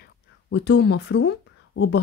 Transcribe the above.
وتوم مفروم.